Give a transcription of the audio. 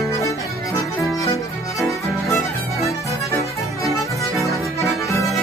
(no speech)